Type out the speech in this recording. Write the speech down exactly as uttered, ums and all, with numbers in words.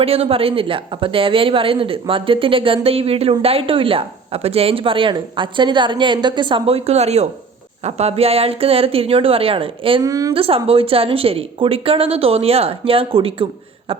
മറുപടിയൊന്നും പറയുന്നില്ല. അപ്പൊ ദേവയാനി പറയുന്നുണ്ട്, മദ്യത്തിന്റെ ഗന്ധം ഈ വീട്ടിൽ ഉണ്ടായിട്ടുമില്ല. അപ്പൊ ജയന്ത് പറയാണ്, അച്ഛൻ ഇതറിഞ്ഞാൽ എന്തൊക്കെ സംഭവിക്കുമെന്ന് അറിയോ? അപ്പൊ അഭി അയാൾക്ക് നേരെ തിരിഞ്ഞോണ്ട് പറയാണ്, എന്ത് സംഭവിച്ചാലും ശരി, കുടിക്കണമെന്ന് തോന്നിയാ ഞാൻ കുടിക്കും.